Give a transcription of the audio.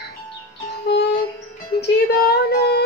হোক জীবন।